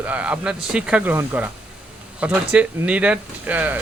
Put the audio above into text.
আপনার শিক্ষা গ্রহণ করা। কথা হচ্ছে নিরেট।